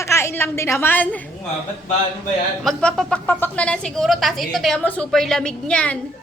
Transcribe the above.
Kain lang din naman. Oo nga, ba't ba? Ano ba yan? Magpapapak-papak na lang siguro. Tapos ito, tingnan mo, super lamig niyan.